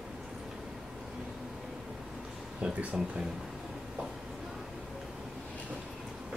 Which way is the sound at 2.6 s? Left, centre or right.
Centre.